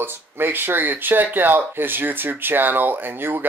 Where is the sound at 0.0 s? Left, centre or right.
Right.